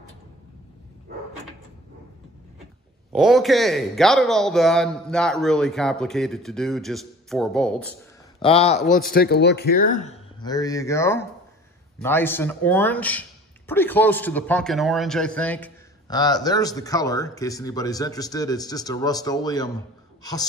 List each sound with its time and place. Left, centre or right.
3.1 s a man's voice: centre
8.4 s a man's voice: centre